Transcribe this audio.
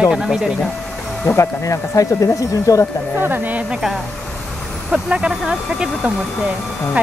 かな緑の。よかったね。なんか最初出だし順調だったね。そうだね。なんかこちらから話しかけずともして。